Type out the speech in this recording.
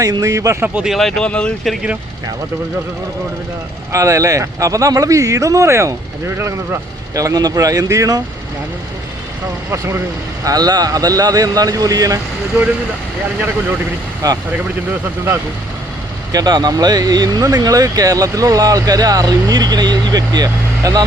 ഇന്ന് ഈ ഭക്ഷണപ്പൊതികളായിട്ട് വന്നത് ശരിക്കും? ഞാൻ 10-15 വർഷം കൊടുക്കുന്നുണ്ട് പിന്നെ. അതെ അല്ലേ? അപ്പൊ നമ്മളെ വീടൊന്ന് പറയാമോ? എന്റെ വീട് ഇളങ്ങുന്നപ്പോഴാ. ഇളങ്ങുന്നപ്പുഴ. എന്ത് ചെയ്യണോ? ഞാൻ ഭക്ഷണം കൊടുക്കുന്നു. അല്ല, അതല്ലാതെ എന്താണ് ജോലി ചെയ്യണേ? ജോലിയൊന്നുമില്ല, ഈ അലഞ്ഞടക്കില്ല ഓട്ടിപ്പിടി. അവരൊക്കെ പിടിച്ചിട്ട് സ്ഥലത്തുണ്ടാക്കും. കേട്ടാ, നമ്മൾ ഇന്ന് നിങ്ങൾ കേരളത്തിലുള്ള ആൾക്കാർ അറിഞ്ഞിരിക്കണ ഈ വ്യക്തിയെ എന്താ.